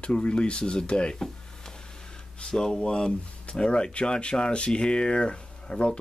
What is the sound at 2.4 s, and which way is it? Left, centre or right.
Speech, centre.